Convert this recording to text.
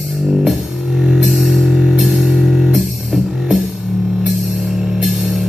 (no speech)